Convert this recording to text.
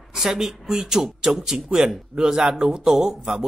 sẽ bị quy chụp chống chính quyền, đưa ra đấu tố và bôi.